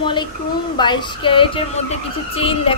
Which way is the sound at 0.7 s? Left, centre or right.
Centre.